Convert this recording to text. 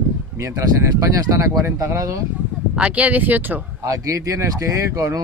Mientras en España están a 40 grados, Aquí a 18. Aquí tienes que ir con